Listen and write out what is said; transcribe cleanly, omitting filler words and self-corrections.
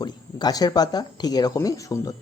গাছের পাতা ঠিক এরকমই সুন্দর।